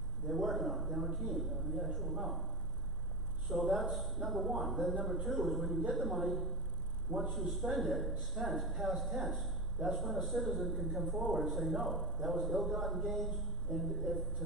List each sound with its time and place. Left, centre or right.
0.3 s a man's voice: centre
3.5 s a man's voice: centre